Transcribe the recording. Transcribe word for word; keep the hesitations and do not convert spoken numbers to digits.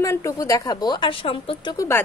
পরিমাণটুকু দেখাবো আর সম্পদটুকু বাদ।